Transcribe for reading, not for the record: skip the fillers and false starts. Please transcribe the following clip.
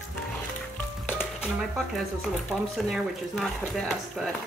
Now my bucket has those little bumps in there, which is not the best, but